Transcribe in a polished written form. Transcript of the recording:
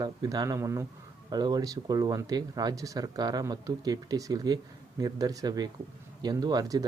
ವಿಧಾನವನ್ನು ಅಳವಡಿಸಿಕೊಳ್ಳುವಂತೆ ರಾಜ್ಯ ಸರ್ಕಾರ ಮತ್ತು ಕೆಪಿಟಿಸಿಎಲ್ಗೆ ನಿರ್ದೇಶಿಸಬೇಕು ಎಂದು ಅರ್ಜಿದಾರರು.